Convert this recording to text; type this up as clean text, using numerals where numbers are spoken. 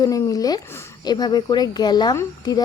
মিলে এভাবে করে গেলাম। দিদা।